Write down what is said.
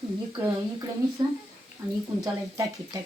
इकडं इकडं निसन आणि इकडून चालायचं टाकी टाकी.